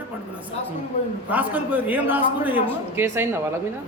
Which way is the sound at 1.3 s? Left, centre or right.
Centre.